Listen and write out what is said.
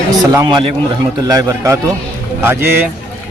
અસલામ વાલેકુમ રહેમતુલ્લાહ બરકાતુ. આજે